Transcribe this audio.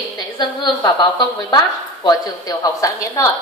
Lễ dâng hương và báo công với Bác của trường tiểu học xã Nghĩa Lợi.